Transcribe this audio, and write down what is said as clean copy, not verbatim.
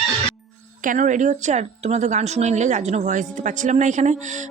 কেন রেডি হচ্ছে আর তোমরা তো গান শুনে নিলে, যার জন্য ভয়েস দিতে পারছিলাম না এখানে।